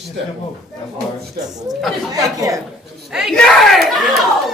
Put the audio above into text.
Step over. Step over. Thank you. Thank you.